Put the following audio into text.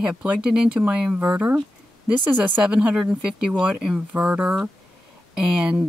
I have plugged it into my inverter. This is a 750 watt inverter, and